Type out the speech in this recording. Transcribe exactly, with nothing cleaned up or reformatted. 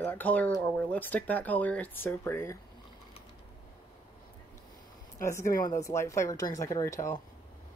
That color or wear lipstick that color. It's so pretty. This is gonna be one of those light flavored drinks, I can already tell.